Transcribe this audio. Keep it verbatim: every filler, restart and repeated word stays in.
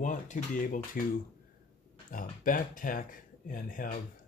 Want to be able to uh, back tack and have